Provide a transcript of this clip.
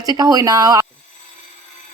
का होईना.